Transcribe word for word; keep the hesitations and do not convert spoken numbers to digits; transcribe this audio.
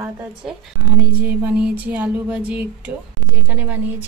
ভাত আছে। আর এই যে বানিয়েছি আলু ভাজি একটু, এই যে এখানে বানিয়েছি।